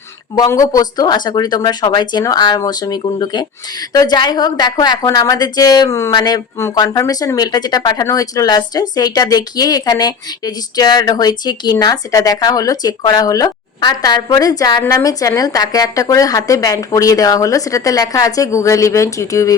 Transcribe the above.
বঙ্গপোস্ত, আশা করি তোমরা সবাই চেনো, আর মৌসুমী কুণ্ডুকে। তো যাই হোক, দেখো এখন আমাদের যে মানে কনফার্মেশন মেলটা যেটা পাঠানো হয়েছিল লাস্টে, সেইটা দেখিয়েই এখানে রেজিস্টার্ড হয়েছে কি না সেটা দেখা হলো, চেক করা হলো। আর তারপরে যার নামে চ্যানেল তাকে একটা করে হাতে ব্যান্ড পরিয়ে দেওয়া হলো, সেটাতে লেখা আছে গুগল ইভেন্ট, ইউটিউব।